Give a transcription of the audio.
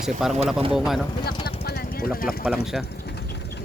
Kasi parang wala pang bunga, no? Bulaklak pa lang yan. Bulaklak pa lang siya.